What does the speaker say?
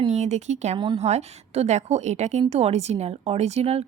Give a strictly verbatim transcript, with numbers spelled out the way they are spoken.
নিয়ে দেখি কেমন হয়। তো দেখো, এটা কিন্তু অরিজিনাল অরিজিনাল।